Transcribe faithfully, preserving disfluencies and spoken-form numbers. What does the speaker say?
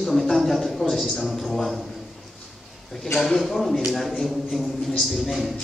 Come tante altre cose si stanno provando, perché la bioeconomy è, una, è, un, è un, un esperimento.